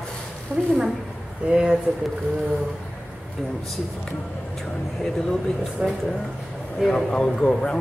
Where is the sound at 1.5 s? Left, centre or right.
Centre.